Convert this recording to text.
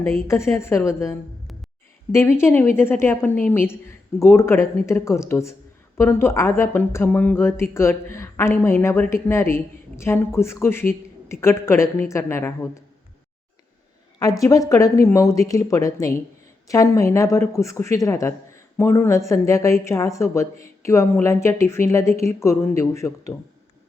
मंडळी, कसे आहात सर्वजण? देवीच्या नैवेद्यासाठी आपण नेहमीच गोड कडकणी तर करतोच, परंतु आज आपण खमंग तिखट आणि महिनाभर टिकणारी छान खुसखुशीत तिखट कडकणी करणार आहोत. अजिबात कडकणी मऊ देखील पडत नाही, छान महिनाभर खुसखुशीत राहतात. म्हणूनच संध्याकाळी चहासोबत किंवा मुलांच्या टिफिनला देखील करून देऊ शकतो.